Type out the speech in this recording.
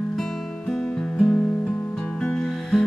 (no speech)